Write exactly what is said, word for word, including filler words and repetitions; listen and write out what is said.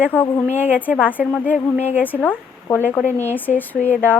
দেখো ঘুমিয়ে গেছে, বাসের মধ্যে ঘুমিয়ে গেছিলো, কোলে করে নিয়ে এসে শুয়ে দেওয়া।